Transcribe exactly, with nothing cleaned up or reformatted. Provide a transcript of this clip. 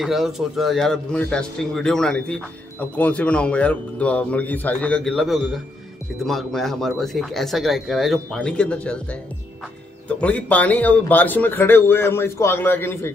देख रहा था, सोच रहा यार अभी मुझे टेस्टिंग वीडियो बनानी थी, अब कौन सी बनाऊंगा यार, मतलब कि सारी जगह गिल्ला भी हो गया। फिर दिमाग में आया हमारे पास एक ऐसा क्रैकर है जो पानी के अंदर चलता है, तो मतलब कि पानी अब बारिश में खड़े हुए हम इसको आग लगा के नहीं फेंक।